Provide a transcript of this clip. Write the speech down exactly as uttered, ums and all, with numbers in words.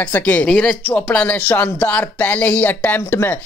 रख सके। नीरज चोपड़ा ने शानदार पहले ही अटेम्प्ट में।